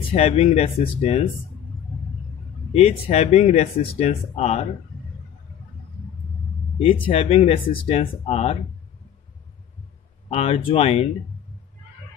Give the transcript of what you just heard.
Each having resistance R, each having resistance R are joined.